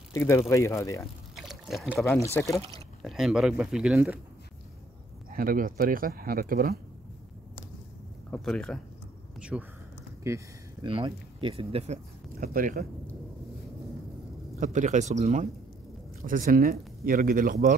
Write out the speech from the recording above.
تقدر تغير هذا يعني. الحين طبعا نسكره، الحين بركبه في الجلندر. الحين نركبه بهالطريقة، الحين نركبها هالطريقة، نشوف كيف الماي، كيف الدفع. هالطريقة يصب الماي أساس انه يرقد الغبار.